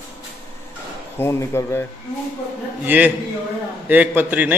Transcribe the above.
खून निकल रहा है। ये एक पथरी नहीं।